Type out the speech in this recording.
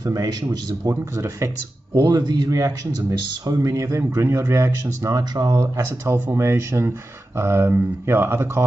Information, which is important because it affects all of these reactions, and there's so many of them: Grignard reactions, nitrile, acetal formation, other